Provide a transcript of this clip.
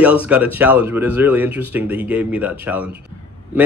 Else got a challenge, but it was really interesting that he gave me that challenge.